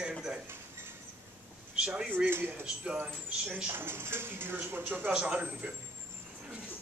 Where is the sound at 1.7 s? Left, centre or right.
Centre.